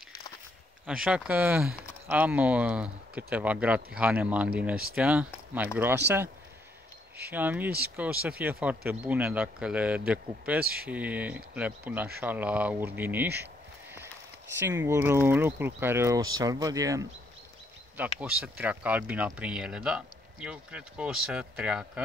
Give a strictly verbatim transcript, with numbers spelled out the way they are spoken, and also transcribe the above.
Așa că am uh, câteva grati Hahnemann din astea mai groase și am zis că o să fie foarte bune dacă le decupez și le pun așa la urdiniș. Singurul lucru care o să-l văd e dacă o să treacă albina prin ele, da? Eu cred că o să treacă.